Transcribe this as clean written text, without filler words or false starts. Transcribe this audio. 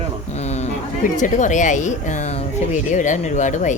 പിടിച്ചിട്ട് കുറേ ആയി, പക്ഷെ വീഡിയോ ഇടാൻ ഒരുപാട് വൈകി.